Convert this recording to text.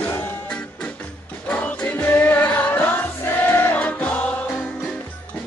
Continuez à danser encore.